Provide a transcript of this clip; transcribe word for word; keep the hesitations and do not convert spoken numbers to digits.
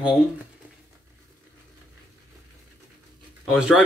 Home. I was driving.